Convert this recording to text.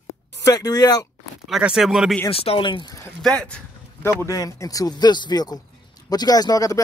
Factory out. Like I said, we're going to be installing that double din into this vehicle. But you guys know I got the best.